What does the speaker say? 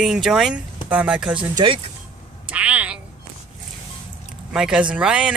Being joined by my cousin Jake, my cousin Ryan,